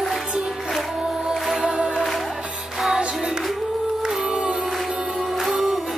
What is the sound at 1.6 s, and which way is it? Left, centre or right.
Music, right.